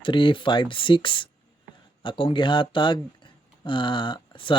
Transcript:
3, 5, 6. Akong gihatag sa.